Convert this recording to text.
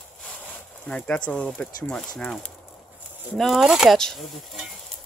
All right, that's a little bit too much now. No, it'll catch. It'll be fine.